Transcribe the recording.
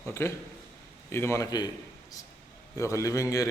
Okay, ఇది మనకి ఇది ఒక లివింగ్ ఏరియా.